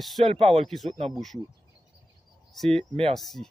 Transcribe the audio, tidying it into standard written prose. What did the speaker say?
Sèl pawòl ki sot nan bouch yo, se mèsi.